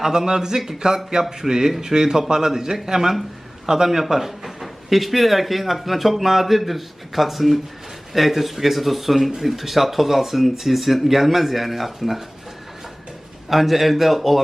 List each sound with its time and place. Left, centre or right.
0.0 s a man's voice: centre
13.5 s speech: centre